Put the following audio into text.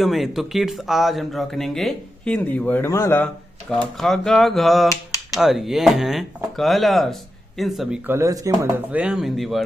में। तो किड्स आज हम ड्रॉ करेंगे हिंदी वर्णमाला का खा गा घ, और ये हैं कलर्स। इन सभी कलर्स की मदद से हम हिंदी।